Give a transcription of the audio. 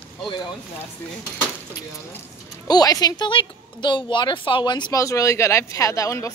Okay, that one's nasty, to be honest. Oh, I think the waterfall one smells really good. I've had that one before.